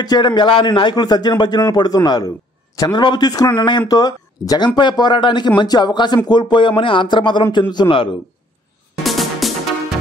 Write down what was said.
చేయడం ఎలా అని నాయకులు తర్జన భర్జనలు పడుతున్నారు. చంద్రబాబు తీసుకున్న నిర్ణయంతో జగన్పై పోరాటానికి మంచి అవకాశం కోల్పోయామని అంతర్మథనం చెందుతున్నారు.